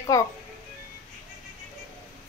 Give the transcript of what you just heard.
ଏକ।